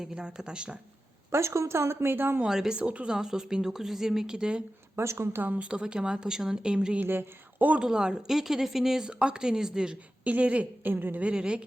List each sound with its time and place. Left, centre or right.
0.0 s a woman's voice: centre
1.3 s speech: right
2.5 s a woman's voice: centre
2.7 s a woman's voice: right
3.2 s a woman's voice: centre
4.9 s speech: right
5.5 s a woman's voice: centre
7.0 s speech: right
7.8 s a woman's voice: centre
9.0 s a woman's voice: centre
10.2 s a woman's voice: right
10.8 s a woman's voice: right
11.2 s a woman's voice: right